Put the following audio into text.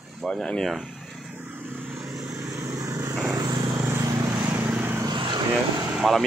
Banyak ini ya. Ini malam.